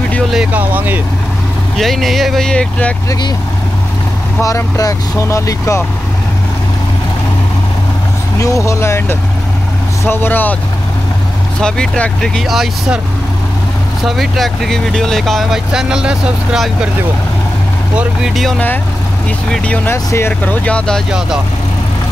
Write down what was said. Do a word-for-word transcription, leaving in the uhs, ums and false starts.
Video लेकर आवांगे। यही नहीं है भाई एक ट्रैक्टर की, farm track, Sonalika, New Holland, Swaraj, सभी ट्रैक्टर की, आइसर, सभी ट्रैक्टर की वीडियो लेकर आए भाई। चैनल ने सब्सक्राइब कर दो और वीडियो ने इस वीडियो ने शेयर करो ज़्यादा से ज़्यादा।